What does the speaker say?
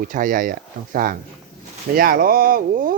ชายใหญ่อะต้องสร้าง ไม่ยากหรอกอู้